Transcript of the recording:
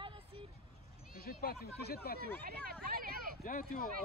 Te jette pas, Théo, te jette pas, Théo. Allez, allez, allez. Bien, Théo.